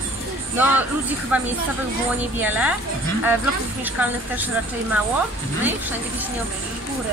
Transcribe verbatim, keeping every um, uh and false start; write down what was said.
No, ludzi chyba miejscowych było niewiele, mhm. Bloków mieszkalnych też raczej mało, no i wszędzie, gdzie się nie obejrzysz, góry.